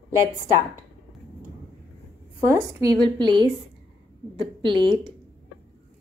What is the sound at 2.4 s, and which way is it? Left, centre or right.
A woman's voice, centre.